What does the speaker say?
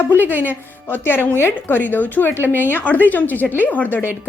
ભૂલી ગઈને અત્યારે હું એડ કરી દઉં છું. એટલે મેં અહીંયા અડધી ચમચી જેટલી હળદર એડ.